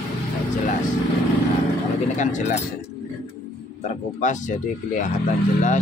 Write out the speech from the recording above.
Nggak jelas. Nah, kalau gini kan jelas ya. Terkupas jadi kelihatan jelas.